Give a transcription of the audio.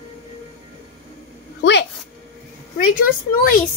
Wait! Reduce noise.